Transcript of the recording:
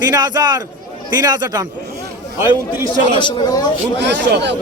3000, 3000 টান। হয় 2900, 2900।